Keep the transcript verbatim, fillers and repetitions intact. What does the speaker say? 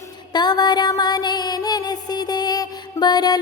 ತವರ ಮನೆ ನೆನೆಸಿದೆ ಬರಲು.